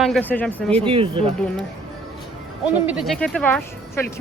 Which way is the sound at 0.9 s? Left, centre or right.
Centre.